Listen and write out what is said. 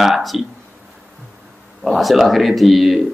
Ngaji. Walhasil akhirnya di.